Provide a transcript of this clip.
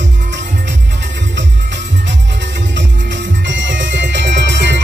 (no speech)